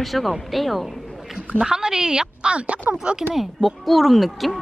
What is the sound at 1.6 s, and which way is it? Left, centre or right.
Speech, right.